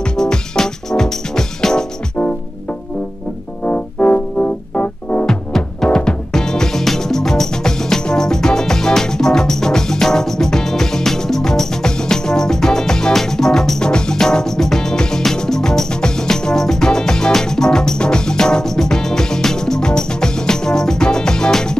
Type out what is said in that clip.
(no speech)